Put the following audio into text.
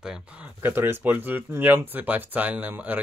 Которые используют немцы по официальным.